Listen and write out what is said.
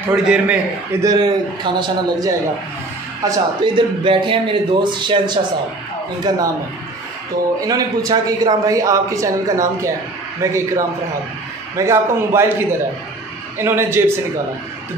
थोड़ी देर में इधर खाना शाना लग जाएगा। अच्छा, तो इधर बैठे हैं मेरे दोस्त शहनशाह साहब, इनका नाम है। तो इन्होंने पूछा कि इकराम भाई आपके चैनल का नाम क्या है? मैं कहा इकराम फरहाद। मैं कहा आपका मोबाइल किधर है? इन्होंने जेब से निकाला। तो।